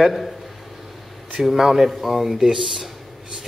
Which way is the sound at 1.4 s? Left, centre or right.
Centre.